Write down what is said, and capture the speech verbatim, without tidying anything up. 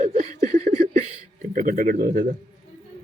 ટગર ટગર જોવે છે.